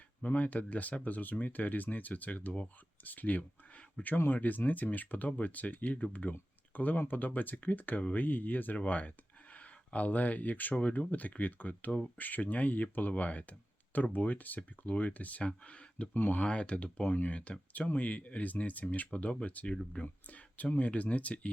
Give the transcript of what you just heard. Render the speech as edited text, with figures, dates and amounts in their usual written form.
Ви маєте для себе зрозуміти різницю цих двох слів. У чому різниця між подобається і люблю? Коли вам подобається квітка, ви її зриваєте. Але якщо ви любите квітку, то щодня її поливаєте, турбуєтеся, піклуєтеся, допомагаєте, доповнюєте. В цьому і різниця між подобається і люблю. В цьому і різниця. І